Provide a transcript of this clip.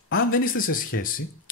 Αν δεν είστε σε σχέση.